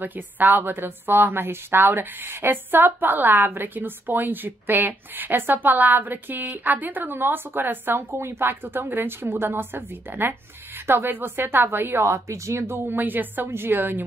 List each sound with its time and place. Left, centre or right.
0.0 s a woman's voice: right
12.7 s a woman's voice: right